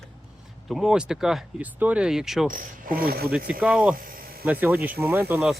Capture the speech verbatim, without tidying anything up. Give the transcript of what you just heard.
Тому ось така історія. Якщо комусь буде цікаво, на сьогоднішній момент у нас.